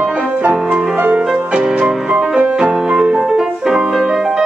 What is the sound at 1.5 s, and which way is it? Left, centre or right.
Music, centre.